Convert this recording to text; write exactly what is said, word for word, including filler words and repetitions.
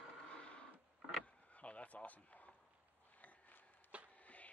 Oh, that's awesome.